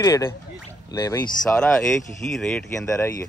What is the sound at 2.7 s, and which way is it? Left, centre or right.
Speech, centre.